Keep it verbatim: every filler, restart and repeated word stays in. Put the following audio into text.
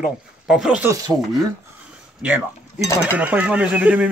Po prostu sól nie ma. Idź, Martyna, powiedz mamie, że będziemy.